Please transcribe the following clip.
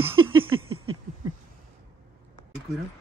Guido.